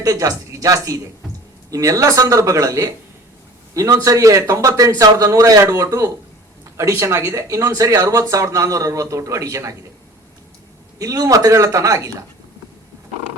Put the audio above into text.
ಜಾಸ್ತಿ ಜಾಸ್ತಿ ಇದೆ. ಇನ್ನೆಲ್ಲ ಸಂದರ್ಭಗಳಲ್ಲಿ ಇನ್ನೊಂದು ಸರಿ 98,102 ಓಟು ಅಡಿಷನ್ ಆಗಿದೆ, ಇನ್ನೊಂದು ಸರಿ 60,460 ಓಟು ಅಡಿಷನ್ ಆಗಿದೆ. ಇಲ್ಲೂ ಮತಗಳ್ಳತನ ಆಗಿಲ್ಲ.